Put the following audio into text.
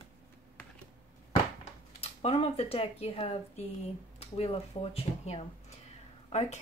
Bottom of the deck, you have the Wheel of Fortune here.